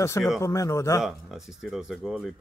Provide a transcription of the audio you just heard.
Ja sam ga pomenuo, da. Da, asistirao za gol i